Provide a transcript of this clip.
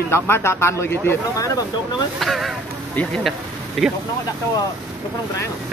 10ម៉ែត្រដាក់បានលុយគេទៀត ក្នុងបានទេបងចូលក្នុង យ៉ាយ៉ាយ៉ា ចូលក្នុងដាក់ចូលក្នុងតារាង។